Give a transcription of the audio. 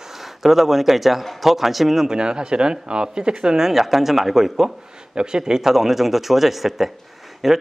그러다 보니까 이제 더 관심 있는 분야는 사실은 physics는 약간 좀 알고 있고 역시 데이터도 어느 정도 주어져 있을 때 이럴.